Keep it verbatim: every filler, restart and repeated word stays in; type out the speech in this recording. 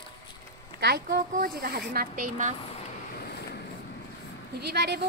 外構工事が始まっています。ひび割れ。